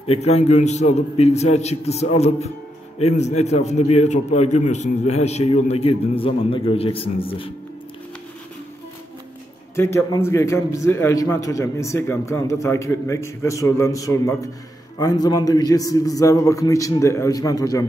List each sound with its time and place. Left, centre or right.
0.2 s a man's voice: left
9.8 s a man's voice: centre